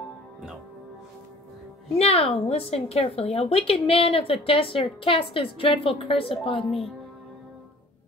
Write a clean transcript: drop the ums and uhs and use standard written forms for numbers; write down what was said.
No. Now, listen carefully. A wicked man of the desert cast his dreadful curse upon me.